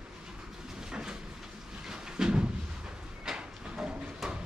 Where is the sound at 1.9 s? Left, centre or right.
Centre.